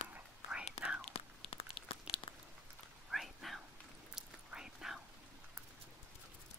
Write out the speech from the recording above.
Right now. Right now. Right now.